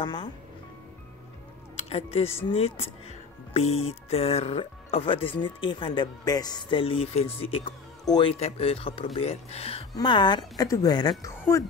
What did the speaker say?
Het is niet beter, of het is niet een van de beste leave-ins die ik ooit heb uitgeprobeerd. Maar het werkt goed.